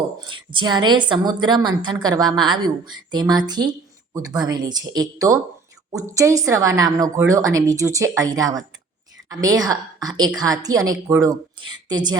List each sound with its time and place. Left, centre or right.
0.3 s a woman's voice: centre